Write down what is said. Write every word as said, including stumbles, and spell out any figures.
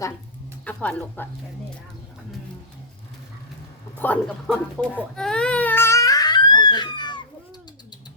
ก่อนเอาผ่อนลูกก่อน แบบนี้ละ ผ่อนกับผ่อนโพด